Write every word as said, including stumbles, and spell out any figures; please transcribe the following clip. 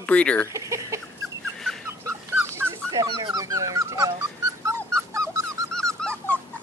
Breeder. She's just standing there wiggling her tail.